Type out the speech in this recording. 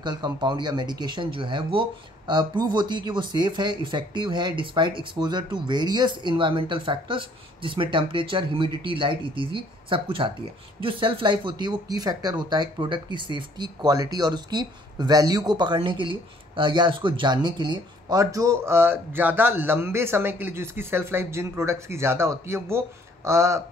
Compound या medication जो है वो प्रूव होती है कि वो सेफ है, इफेक्टिव है despite exposure to various environmental factors, जिसमें temperature, humidity, light etc सब कुछ आती है। जो सेल्फ लाइफ होती है वो की फैक्टर होता है एक प्रोडक्ट की सेफ्टी, क्वालिटी और उसकी वैल्यू को पकड़ने के लिए या उसको जानने के लिए। और जो ज़्यादा लंबे समय के लिए जिसकी सेल्फ लाइफ जिन प्रोडक्ट्स की ज़्यादा होती है वो